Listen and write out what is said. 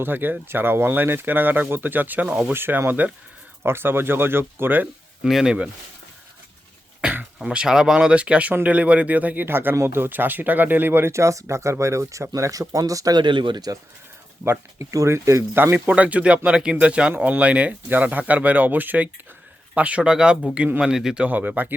থাকে। যারা অনলাইনে কেনাকাটা করতে চাচ্ছেন, অবশ্যই আমাদের হোয়াটসঅ্যাপে যোগাযোগ করে নিয়ে নেবেন। আমরা সারা বাংলাদেশ cash on delivery দিয়ে থাকি। ঢাকার মধ্যে হচ্ছে 80 টাকা ডেলিভারি চার্জ, ঢাকার বাইরে হচ্ছে আপনার 150 টাকা delivery charge. But একটু দামি প্রোডাক্ট যদি আপনারা কিনতে চান অনলাইনে, যারা ঢাকার বাইরে, অবশ্যই 500 টাকা বুকিং মানি দিতে হবে। বাকি।